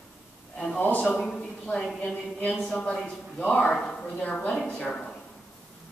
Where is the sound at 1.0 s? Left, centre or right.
Centre.